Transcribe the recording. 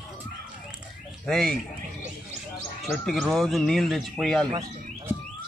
రేయ్, చెట్టుకి రోజు నీళ్ళు తెచ్చిపోయాలి.